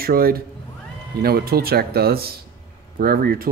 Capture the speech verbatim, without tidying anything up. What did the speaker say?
Android, you know what ToolCheck does. Wherever your tool